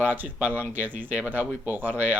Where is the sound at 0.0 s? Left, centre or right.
Right.